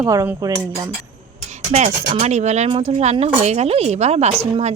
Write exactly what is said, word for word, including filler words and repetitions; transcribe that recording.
গরম করে নিলাম। ব্যাস, আমার এবেলার মতন রান্না হয়ে গেল। এবার বাসন মাজা।